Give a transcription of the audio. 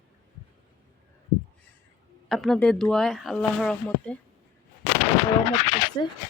আপনাদের দোয়ায়, আল্লাহর রহমতে রহমত করছে।